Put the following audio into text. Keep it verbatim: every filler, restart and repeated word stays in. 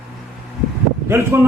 గెలుచుకున్నాం.